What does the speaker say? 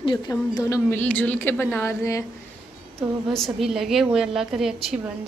जो कि हम दोनों मिलजुल के बना रहे हैं। तो बस अभी लगे हुए हैं, अल्लाह करे अच्छी बन।